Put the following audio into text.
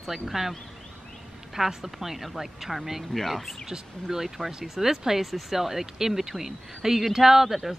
It's like kind of past the point of like charming. Yeah. It's just really touristy. So this place is still like in between. Like you can tell that there's